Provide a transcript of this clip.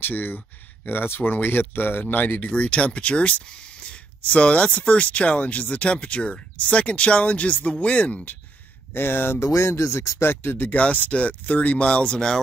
That's when we hit the 90-degree temperatures. So that's the first challenge, is the temperature. Second challenge is the wind. And the wind is expected to gust at 30 miles an hour.